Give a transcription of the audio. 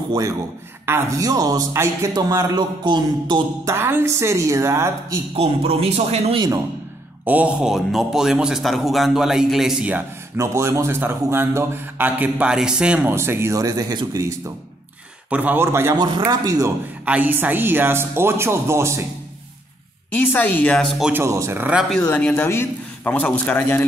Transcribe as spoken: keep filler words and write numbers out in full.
Juego. A Dios hay que tomarlo con total seriedad y compromiso genuino. Ojo, no podemos estar jugando a la iglesia, no podemos estar jugando a que parecemos seguidores de Jesucristo. Por favor, vayamos rápido a Isaías ocho doce. Isaías ocho doce. Rápido, Daniel David. Vamos a buscar allá en el